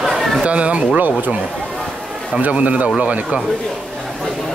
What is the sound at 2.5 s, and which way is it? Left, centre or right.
Speech, right.